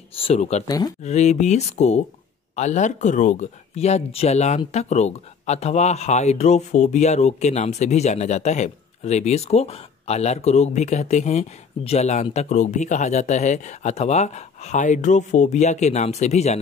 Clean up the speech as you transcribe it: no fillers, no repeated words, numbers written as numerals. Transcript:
शुरू करते हैं। रेबीज को अलर्क रोग या जलांतक रोग अथवा हाइड्रोफोबिया रोग के नाम से भी जाना जाता है। रेबीज को अलर्क रोग भी कहते हैं, जलांतक रोग भी कहा जाता है अथवा हाइड्रोफोबिया के नाम से भी जाना।